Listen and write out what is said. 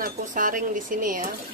Aku saring di sini ya.